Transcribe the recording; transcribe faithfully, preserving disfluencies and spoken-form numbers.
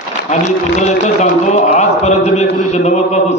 आणि दुसरं एकच सांगतो, आजपर्यंत मी एकोणीसशे नव्वद पासून.